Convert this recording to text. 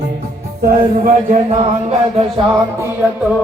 ಸರ್ವ ಜನಾಂಗದ ಶಾಂತಿಯ.